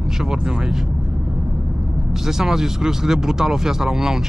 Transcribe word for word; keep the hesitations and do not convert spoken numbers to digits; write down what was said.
Ce vorbim aici? Tu-ți dai seama, zici, curios cât de brutal o fi asta la un launch.